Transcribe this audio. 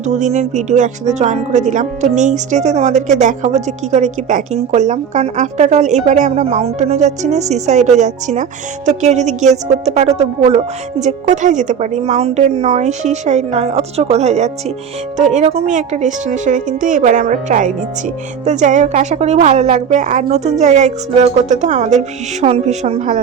দুদিনের ভিডিও একসাথে জয়েন করে দিলাম। তো নেক্সট ডেতে তোমাদেরকে দেখাবো যে কী করে কি প্যাকিং করলাম, কারণ আফটার অল এবারে আমরা মাউন্টেনও যাচ্ছি না, সি সাইডও যাচ্ছি না। তো কেউ যদি গেস করতে পারো তো বলো যে কোথায় যেতে পারি, মাউন্টেন নয়, সি সাইড নয়, অথচ কোথায় যাচ্ছি। তো এরকমই একটা ডেস্টিনেশনে কিন্তু এবারে আমরা ট্রাই নিচ্ছি। তো যাই হোক, আশা করি ভালো লাগবে। আর নতুন জায়গা এক্সপ্লোর করতে তো আমাদের ভীষণ ভীষণ ভালো।